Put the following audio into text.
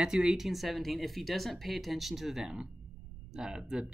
Matthew 18:17, if he doesn't pay attention to them, the